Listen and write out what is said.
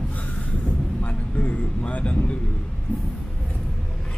Madang dulu, madang dulu.